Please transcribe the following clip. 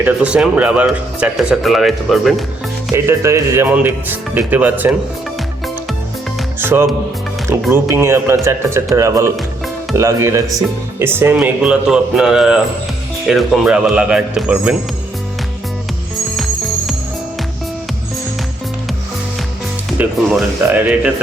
এটা তো same rubber চারটা চারটা লাগাইতে পারবেন। এটাতে যেমন দেখতে পাচ্ছেন সব গ্রুপিংয়ে আপনার চারটা চারটা রাবার লাগিয়ে রাখছি। এই সেম এগুলা তো আপনারা এরকম রাবার লাগাইতে পারবেন। দেখুন মডেলটা। আর এটাতে